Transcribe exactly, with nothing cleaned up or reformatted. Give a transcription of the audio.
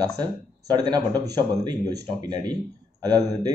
Castle. So அடுத்து என்ன பண்ணிட்டோம், பிஷப் வந்துட்டு இங்கே வச்சுட்டோம் பின்னாடி. அதாவது வந்துட்டு.